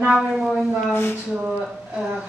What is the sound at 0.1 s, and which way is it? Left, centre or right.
Female singing, centre.